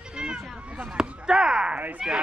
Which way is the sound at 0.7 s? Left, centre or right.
Right.